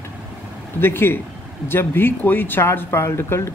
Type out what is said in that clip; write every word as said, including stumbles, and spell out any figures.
तो देखिए, जब भी कोई चार्ज पार्टिकल।